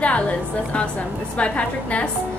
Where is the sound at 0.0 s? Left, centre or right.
Left.